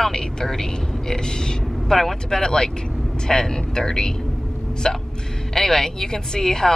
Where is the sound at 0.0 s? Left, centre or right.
Centre.